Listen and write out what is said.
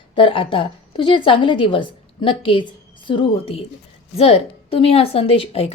तर आता तुझे चांगले दिवस नक्कीच सुरू होतील. जर तुम्ही हा संदेश ऐकत.